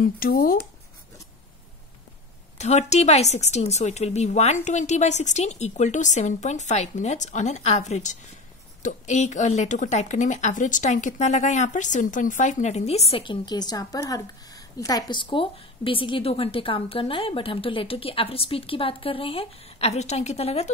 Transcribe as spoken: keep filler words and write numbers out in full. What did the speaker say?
Into thirty by sixteen, so it will be one twenty by sixteen equal to seven point five minutes on an average. तो एक letter को type करने में average time कितना लगा यहाँ पर? seven point five minute in the second case, जहां पर हर टाइपिस्ट को बेसिकली दो घंटे काम करना है, बट हम तो लेटर की एवरेज स्पीड की बात कर रहे हैं, एवरेज टाइम कितना लगा तो।